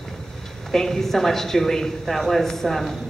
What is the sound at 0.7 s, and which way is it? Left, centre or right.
A woman's voice, centre.